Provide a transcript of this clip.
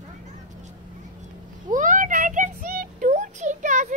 What? I can see two cheetahs.